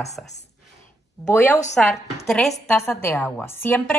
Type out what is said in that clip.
Voy a usar 3 tazas de agua. Siempre